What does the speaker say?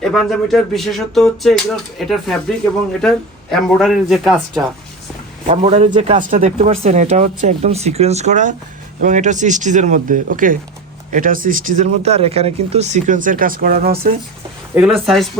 এই পাঞ্জাবিটার বিশেষত্ব হচ্ছে এটার ফ্যাব্রিক এবং এটার এমব্রয়ডারির যে কাজটা দেখতে পাচ্ছেন, এটা হচ্ছে একদম সিকোয়েন্স করা এবং এটা হচ্ছে স্টিচের মধ্যে। ওকে, এটা হচ্ছে স্টিচের মধ্যে, আর এখানে কিন্তু সিকোয়েন্সের কাজ করানো আছে। এগুলোর সাইজ।